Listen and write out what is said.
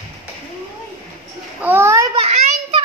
អូយបើអញ។